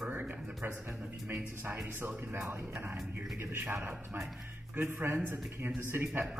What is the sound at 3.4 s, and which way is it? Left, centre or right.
Speech, right.